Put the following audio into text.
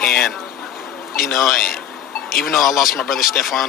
And, you know, even though I lost my brother Stefan.